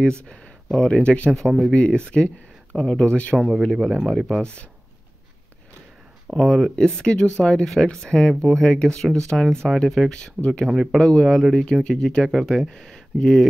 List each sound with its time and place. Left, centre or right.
0.0 s speech: centre
3.3 s speech: centre
6.3 s speech: centre
10.4 s speech: centre
10.7 s speech: centre
11.0 s speech: centre
11.2 s speech: centre